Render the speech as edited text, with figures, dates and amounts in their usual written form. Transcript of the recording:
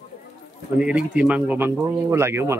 अनि अलिकति महँगो महँगो लाग्यो मलाई।